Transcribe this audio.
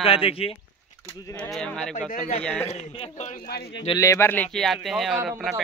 देखिए ये हमारे गौतम भैया हैं जो लेबर लेके आते हैं और अपना।